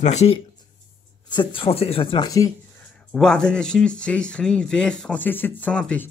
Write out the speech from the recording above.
Marqué 7 français, enfin c'est marqué Warden Films, série streaming VF français 720p.